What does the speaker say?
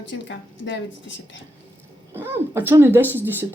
Оцінка 9 з 10. А чого не 10 з 10?